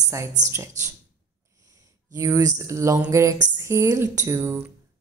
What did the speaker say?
Side stretch. Use longer exhale to